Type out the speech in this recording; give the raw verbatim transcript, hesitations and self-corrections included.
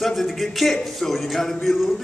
Subject to get kicked, so you gotta be a little bit.